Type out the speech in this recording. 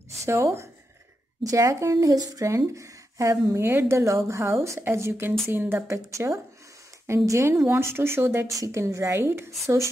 So Jack and his friend have made the log house, as you can see in the picture, and Jane wants to show that she can write, so